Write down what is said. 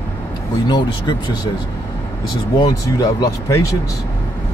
But you know what the scripture says? It says, woe unto you that have lost patience.